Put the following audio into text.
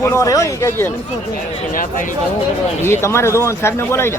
નો રહ્યો ઈ કહેજે. એ તમારે જોવાનું, સાહેબને બોલાવી લે.